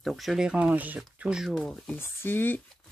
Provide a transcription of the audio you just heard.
Donc, je les range toujours ici.